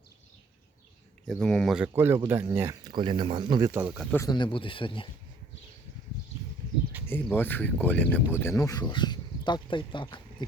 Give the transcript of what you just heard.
Я думав, може, Коля буде. Ні, Колі нема. Ну, Віталика точно не буде сьогодні. І бачу, і Колі не буде. Ну що ж, так та й так. І